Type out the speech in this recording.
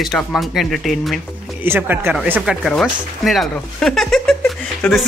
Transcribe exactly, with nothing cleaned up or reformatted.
Of Monk Entertainment. ये सब cut करो, ये सब कट करो, बस नहीं डाल रहा हूँ। So this.